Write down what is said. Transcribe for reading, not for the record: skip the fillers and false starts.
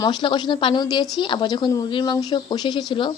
মশলা কষানোর পানিও দিয়েছি। আবার যখন মুরগির মাংস কষে এসেছিলো,